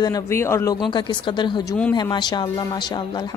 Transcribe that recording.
नबवी और लोगों का किस कदर हजूम है। माशाअल्लाह माशाअल्लाह।